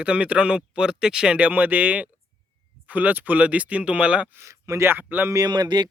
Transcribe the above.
तर मित्रांनो, प्रत्येक शेंड्यामध्ये फुलंच फुलं दिसतील तुम्हाला. म्हणजे आपला मेमध्ये.